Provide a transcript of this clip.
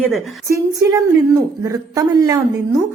ചിഞ്ചിലം നിന്നു, നൃത്തമെല്ലാം നിന്നു.